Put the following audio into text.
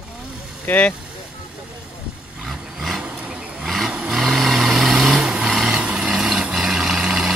Okay.